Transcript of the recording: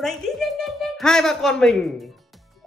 Hai ba con mình.